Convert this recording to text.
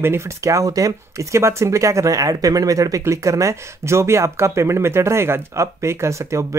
Benefits क्या होते हैं। इसके बाद सिंपली क्या करना है, add payment method पे क्लिक करना है। जो भी आपका पेमेंट मेथड रहेगा आप पे कर सकते हो।